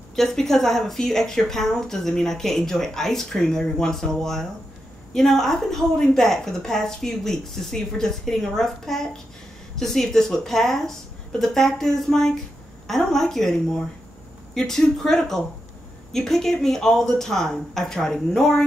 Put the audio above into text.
Just because I have a few extra pounds doesn't mean I can't enjoy ice cream every once in a while. You know, I've been holding back for the past few weeks to see if we're just hitting a rough patch, to see if this would pass. But the fact is, Mike, I don't like you anymore. You're too critical. You pick at me all the time. I've tried ignoring